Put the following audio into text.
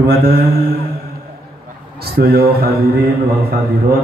Dumateng sedaya hadirin wal hadirat.